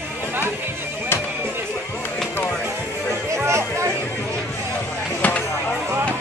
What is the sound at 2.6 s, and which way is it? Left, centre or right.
Music, right.